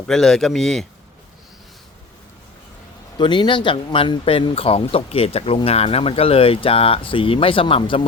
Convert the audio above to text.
ได้เลยก็มี ตัวนี้เนื่องจากมันเป็นของตกเกรดจากโรงงานนะ มันก็เลยจะสีไม่สม่ำเสม